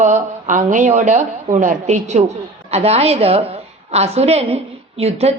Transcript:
അങ്ങയോട് ഉണർത്തിച്ചു. അതായത് അസുരൻ യുദ്ധ